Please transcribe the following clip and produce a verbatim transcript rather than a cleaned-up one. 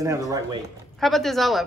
Doesn't have the right weight. How about this olive?